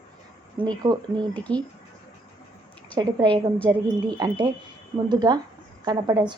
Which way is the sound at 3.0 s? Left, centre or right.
Centre.